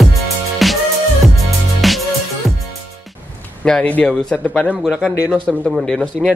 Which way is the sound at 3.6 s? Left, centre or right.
Centre.